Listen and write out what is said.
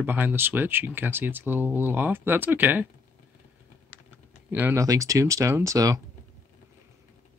Behind the switch, you can kind of see it's a little off, but that's okay. You know, nothing's tombstone, so.